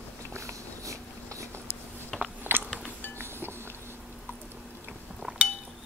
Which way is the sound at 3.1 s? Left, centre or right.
Right.